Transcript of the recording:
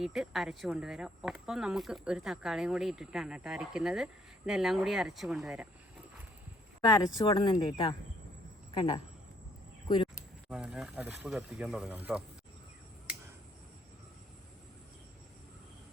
ഇട്ട് അരച്ചു കൊണ്ടുവരാം. ഒപ്പം നമുക്ക് ഒരു തക്കാളിയും കൂടി ഇട്ടിട്ടാണ് കേട്ടോ അരയ്ക്കുന്നത്. ഇതെല്ലാം കൂടി അരച്ചു കൊണ്ടുവരാം. ഇപ്പം അരച്ചു കൊടുക്കുന്നുണ്ട് കേട്ടോ, കണ്ട കുരു. അങ്ങനെ അടുപ്പ് കത്തിക്കാൻ തുടങ്ങാം കേട്ടോ.